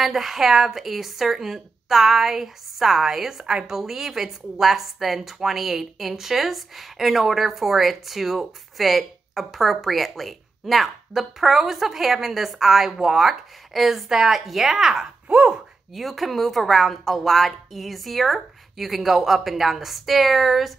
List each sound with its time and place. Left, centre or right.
0.0 s speech: centre
15.2 s speech: centre
15.9 s speech: centre